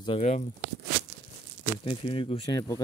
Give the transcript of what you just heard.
Pozdrawiam. W tym filmiku chciałem pokazać.